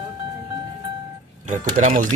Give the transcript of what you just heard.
Recuperamos.